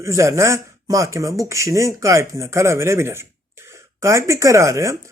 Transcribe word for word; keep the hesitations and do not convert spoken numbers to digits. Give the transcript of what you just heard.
Üzerine mahkeme bu kişinin gayıpliğine karar verebilir. Gayiplik kararı.